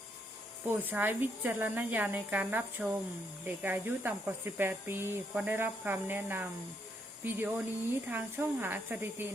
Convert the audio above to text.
โปรดใช้วิจารณญาณในการรับชม เด็กอายุต่ำกว่า 18 ปี ควรได้รับคำแนะนำ วิดีโอนี้ทางช่องหาสถิติ